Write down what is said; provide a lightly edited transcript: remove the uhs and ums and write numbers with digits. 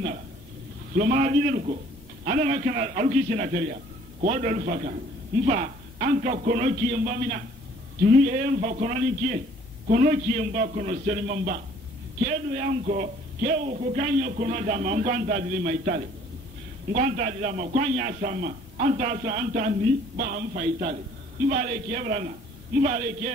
Na Sulomana diinɛ ko ana na kana alu k'i senna teriya k'o dɔlu fa kan n fa an ka kɔnɔ k'i n ba mina tunu ye n fa kɔnɔ ni k'i kɔnɔ k'i n ba kɔnɔ sɛniman ba k'e do yan kɔ k'e o ko k'an ye kɔnɔ d'a ma n ko an t'a di ma i t'ale n ko an t'a di ma ko an y'a san ma an t'a san an t'a ni ba an fa i t'ale n fa le k'e bara na n fa le k'e.